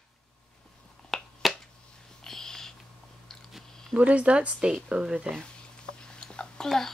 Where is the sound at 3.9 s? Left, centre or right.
Right.